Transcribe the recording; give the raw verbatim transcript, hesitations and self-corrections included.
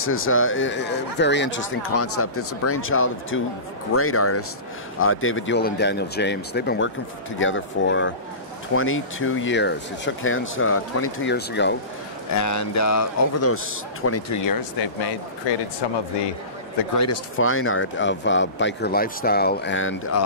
This is a, a very interesting concept. It's a brainchild of two great artists, uh, David Yule and Daniel James. They've been working together for twenty-two years. They shook hands uh, twenty-two years ago, and uh, over those twenty-two years, they've made created some of the, the greatest fine art of uh, biker lifestyle and uh,